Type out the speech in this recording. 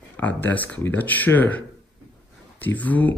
A desk with a chair, TV.